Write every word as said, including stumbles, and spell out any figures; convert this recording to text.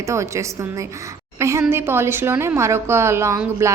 అయితే వచ్చేస్తుంది. మెహందీ పాలిష్లోనే మరొక లాంగ్ బ్లాక్.